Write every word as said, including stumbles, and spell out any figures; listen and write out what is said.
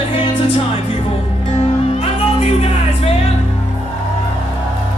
The hands of time, people. I love you guys, man.